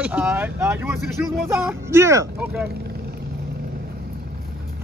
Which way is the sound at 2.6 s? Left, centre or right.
Right.